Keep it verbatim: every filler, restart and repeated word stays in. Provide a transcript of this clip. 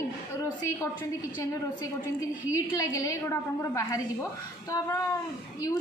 ରୋଷେଇ କରୁଛନ୍ତି, କିଚେନରେ ରୋଷେଇ କରୁଛନ୍ତି, କିଛି ହିଟ୍ ଲାଗିଲେ ଏଗୁଡ଼ା ଆପଣଙ୍କର ବାହାରିଯିବ। ତ ଆପଣ ୟୁଜ୍।